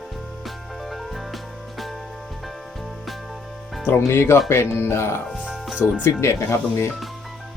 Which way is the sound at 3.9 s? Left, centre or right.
Left.